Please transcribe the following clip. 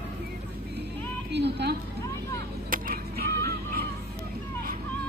Minuta.